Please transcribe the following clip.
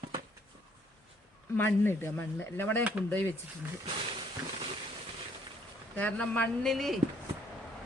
മണ്ണിടുക. മണ്ണ് എല്ലാം ഇവിടെ കൊണ്ടുപോയി വെച്ചിട്ടുണ്ട്. കാരണം മണ്ണിൽ.